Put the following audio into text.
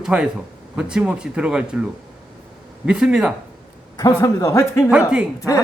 돌파해서 거침없이 들어갈 줄로 믿습니다. 감사합니다. 화이팅입니다. 화이팅! 자,